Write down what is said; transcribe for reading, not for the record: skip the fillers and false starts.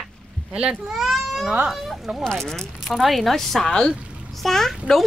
Nhảy lên. Nó, đúng rồi. Con nói đi, nói sợ. Sợ. Đúng.